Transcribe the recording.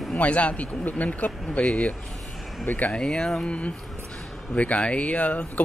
Ngoài ra thì cũng được nâng cấp về cái công.